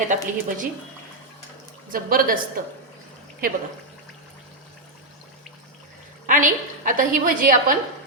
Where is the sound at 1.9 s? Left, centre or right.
Right.